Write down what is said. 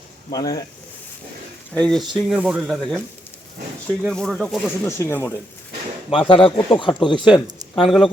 মানে এই যে সিংহের মডেলটা দেখেন, সিংহের মডেলটা কত সুন্দর, সিংহের মডেল, মাথাটা কত খাটো দেখছেন, কানগুলো।